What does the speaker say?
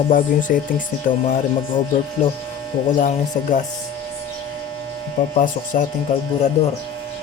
Bago yung settings nito, maaari mag-overflow o kulangin sa gas. Papasok sa ating karburador.